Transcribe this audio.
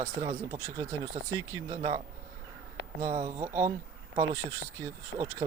Razem po przekręceniu stacyjki na on palą się wszystkie oczka.